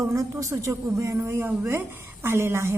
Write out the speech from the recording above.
गौणत्व सूचक उभयान्वयी अव्यय आलेला आहे.